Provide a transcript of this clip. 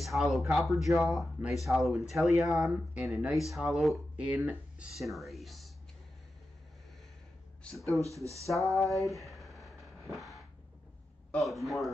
Holo Copperjaw, nice holo Inteleon, and a nice holo Incinerace. Set those to the side. Oh, do you want